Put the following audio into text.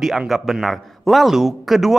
Dianggap benar. Lalu, kedua